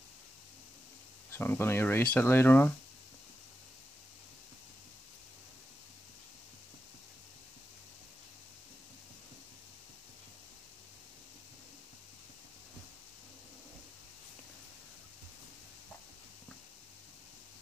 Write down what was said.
So I'm gonna erase that later on.